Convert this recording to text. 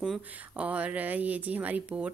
और ये जी हमारी बोट।